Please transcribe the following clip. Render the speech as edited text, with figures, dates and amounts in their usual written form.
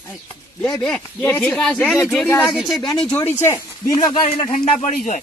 બે બે બે બે ભેગા છે, બે બેની જોડી લાગે ભેગા છે. છે, બેની જોડી છે. બિન વગર એટલે ઠંડા પડી જાય.